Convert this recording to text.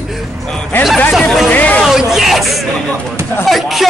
And back in the game. Oh, yes! I